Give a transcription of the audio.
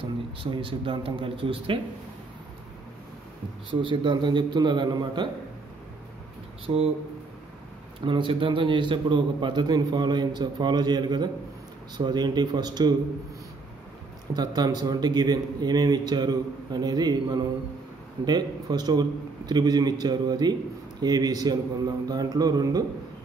So ఈ సిద్ధాంతం కలిసి చూస్తే, సో సిద్ధాంతం చెప్తుంది అదన్నమాట. సో మనం సిద్ధాంతం చేసేటప్పుడు ఒక పద్ధతిని ఫాలో చేయాలి కదా. సో అదేంటి, ఫస్ట్ దత్తాంశం అంటే గివెన్ ఏమేమి ఇచ్చారు అనేది మనం, అంటే ఫస్ట్ ఒక త్రిభుజం ఇచ్చారు, అది ఏబిసి అనుకుందాం. దాంట్లో రెండు